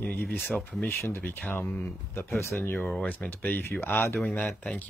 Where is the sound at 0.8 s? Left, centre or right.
Left.